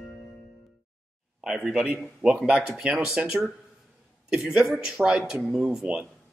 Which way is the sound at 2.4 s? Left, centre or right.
Centre.